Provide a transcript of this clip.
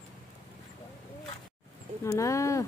No na.